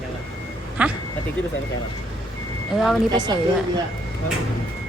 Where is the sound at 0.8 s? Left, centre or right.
Centre.